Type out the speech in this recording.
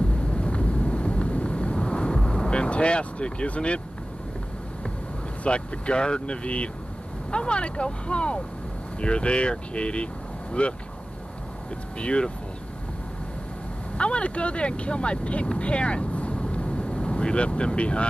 Fantastic, isn't it? It's like the Garden of Eden. I want to go home. You're there, Katie. Look, it's beautiful. I want to go there and kill my pig parents. We left them behind.